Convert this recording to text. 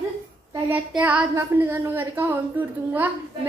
क्या कहते हैं, आज मैं अपने दोनों घर का होम टूर दूंगा।